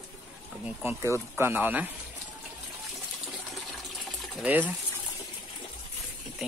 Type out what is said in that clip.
Algum conteúdo pro canal, né? Beleza? E tem